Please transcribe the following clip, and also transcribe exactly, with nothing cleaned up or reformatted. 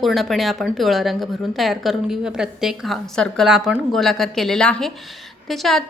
पूर्णपणे आपण पिवळा रंग भरून तयार करून घेऊया. प्रत्येक हा सर्कल आपण गोलाकार केलेला आहे. त्याच्या आत.